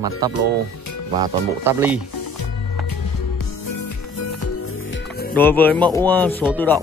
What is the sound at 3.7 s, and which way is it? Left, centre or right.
Music, left.